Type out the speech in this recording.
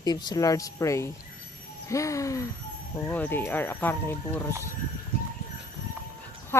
Large prey. Oh, they are carnivores.